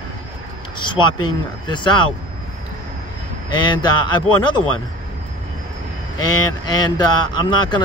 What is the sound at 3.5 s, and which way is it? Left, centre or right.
Speech, centre.